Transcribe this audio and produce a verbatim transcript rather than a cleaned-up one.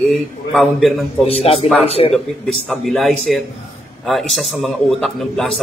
A, founder ng Communist Party of the Philippines, destabilizer, uh, isa sa mga utak ng Plaza.